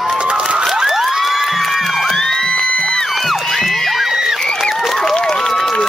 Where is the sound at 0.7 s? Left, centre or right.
Centre.